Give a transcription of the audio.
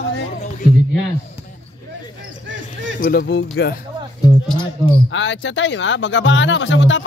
To Vinyas. Mula buga. To Trato. Ah, chatay ha, magabaan na basta mo.